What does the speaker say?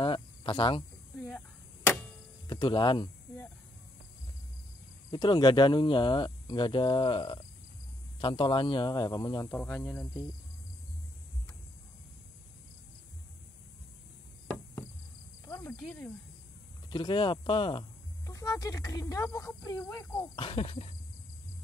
Pasang? Iya. Betulan? Iya. Itu loh nggak ada anunya, nggak ada cantolannya, kayak kamu nyantolkannya nanti. Itu kan berdiri, Mas. Berdiri kayak apa? Terus ngaji di gerinda apa kepriwe kok?